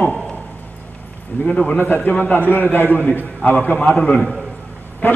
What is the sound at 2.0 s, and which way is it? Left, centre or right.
Speech, left.